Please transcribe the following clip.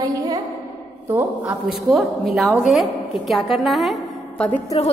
है, तो आप इसको मिलाओगे कि क्या करना है, पवित्र।